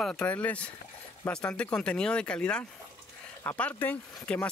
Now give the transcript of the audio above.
Para traerles bastante contenido de calidad. Aparte, que más